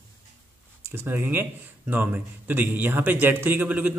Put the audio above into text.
किसमें रखेंगे, 9 में। तो देखिए यहाँ पे Z3 का वैल्यू कितना।